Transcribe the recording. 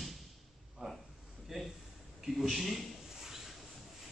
Voilà. Ok. Kigoshi.